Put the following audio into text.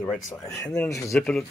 The right side. And then just zip it.